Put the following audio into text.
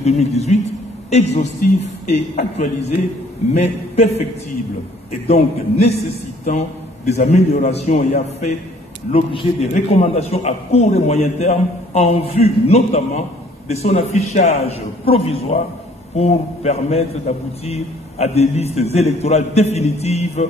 2018, exhaustif et actualisé, mais perfectible, et donc nécessitant des améliorations et a fait l'objet des recommandations à court et moyen terme en vue notamment de son affichage provisoire pour permettre d'aboutir à des listes électorales définitives.